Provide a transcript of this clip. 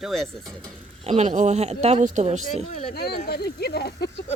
এটাও এসএস। মানে ও হ্যাঁ, তা বুঝতে পারছি।